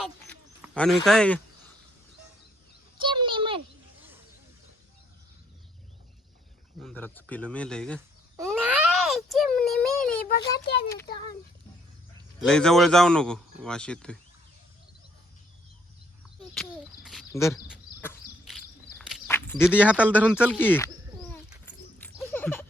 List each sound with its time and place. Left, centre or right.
0.0 s a sound: centre
3.0 s a sound: centre
6.8 s speech: centre
8.4 s baby cry: centre
10.2 s a child's voice: left
10.8 s speech: centre
12.4 s speech: centre
16.4 s speech: centre
17.7 s walk: centre
20.3 s bird: centre